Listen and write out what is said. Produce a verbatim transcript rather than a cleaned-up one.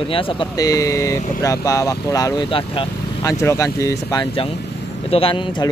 Seperti beberapa waktu lalu itu ada anjlokan di sepanjang itu kan jalur.